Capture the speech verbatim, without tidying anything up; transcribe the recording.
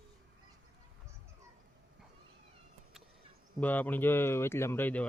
બ આપણી જો એટલામાં રહી દેવા.